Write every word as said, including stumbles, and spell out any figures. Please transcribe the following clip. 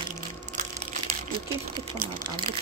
웃긴 스티커는 안.